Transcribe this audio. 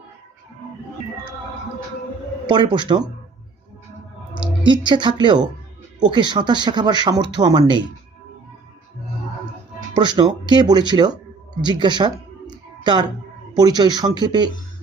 পরের প্রশ্ন, ইচ্ছে থাকলেও ওকে সাঁতার শেখাবার সামর্থ্য আমার নেই। প্রশ্ন, কে বলেছিল? জিজ্ঞাসা, তার পরিচয় সংক্ষেপে।